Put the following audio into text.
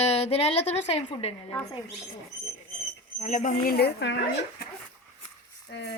ഇതിനെല്ലാത്തിനും same food തന്നെയല്ലേ? നല്ല ഭംഗിയുണ്ട് കാണാൻ.